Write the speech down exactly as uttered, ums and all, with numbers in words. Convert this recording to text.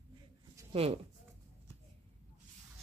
Hmm.